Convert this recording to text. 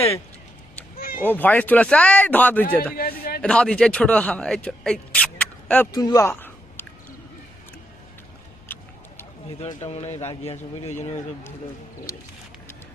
ও voice চলে আসছে, এই ধরা দিচ্ছে, ধরা দিচ্ছে, এই ছোট, এই এই তুঞ্জুয়া। ভেতরটা মনে হয় রাগি আছে বুঝলি, ওই জন্য ওইসব ভেতর।